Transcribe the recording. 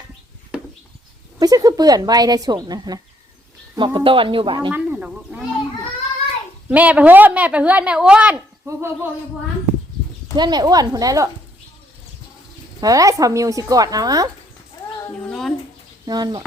ไม่ใช่คือเปื่อนไวได้ส่งนะ หมอกกระตอนอยู่บ้านนี่ แนวมันหั่นดอกลูกแนวมันหั่นดอก แม่ไปเฮือนแม่ไปเฮือนแม่อ้วน ผู้อยู่ผู้ฮัน เฮือนแม่อ้วนผู้ใดลูก เฮ้ยสาวมิวสิกอดเอาเอ้า อยู่นอน นอนบ่